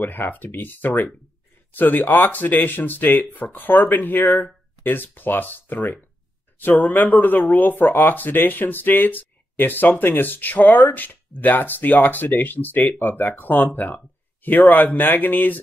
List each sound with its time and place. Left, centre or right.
0.0 s speech: left